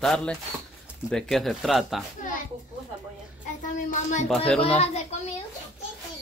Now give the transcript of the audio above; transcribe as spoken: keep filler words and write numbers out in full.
Darle de qué se trata. Esta mi mamá Va a ser una...